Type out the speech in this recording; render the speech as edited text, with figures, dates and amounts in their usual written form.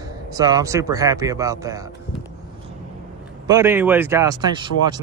So I'm super happy about that. But anyways, guys, thanks for watching.